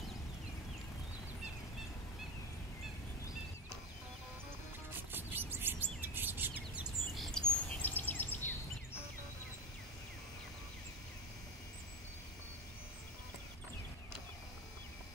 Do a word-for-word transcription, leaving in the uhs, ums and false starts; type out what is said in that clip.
(no speech)